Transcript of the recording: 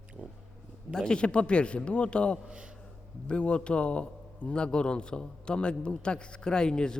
Znaczy się po pierwsze, było to na gorąco. Tomek był tak skrajnie zły.